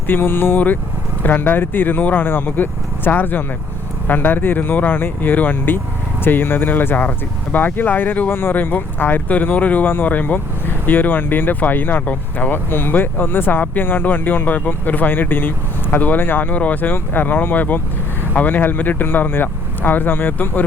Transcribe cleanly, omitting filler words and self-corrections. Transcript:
300 2200 നമുക്ക് ചാർജ് വന്നത്. 2200 ഈ ഒരു വണ്ടി ചെയ്യുന്നതിനുള്ള ചാർജ്. ബാക്കിയുള്ള 1000 രൂപ എന്ന് പറയുമ്പം 1100 രൂപ എന്ന് പറയുമ്പം ഈ ഒരു വണ്ടീന്റെ ഫൈനാട്ടോ. അപ്പോൾ മുമ്പ് ഒന്ന് സാപ്പി എങ്ങാണ്ട് വണ്ടി കൊണ്ടുപോയപ്പം ഒരു ഫൈൻ ഇട്ടിനി. അതുപോലെ ഞാനും റോഷനും എറണാകുളം പോയപ്പം അവന് ഹെൽമെറ്റ് ഇട്ടിട്ടുണ്ടായിരുന്നില്ല. ആ ഒരു സമയത്തും ഒരു